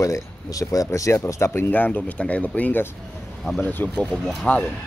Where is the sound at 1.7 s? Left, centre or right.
Left.